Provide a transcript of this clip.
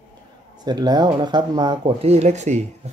เสร็จแล้วนะครับมากดที่เลข4